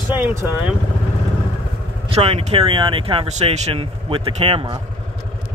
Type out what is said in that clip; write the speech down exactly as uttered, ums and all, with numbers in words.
Same time, trying to carry on a conversation with the camera.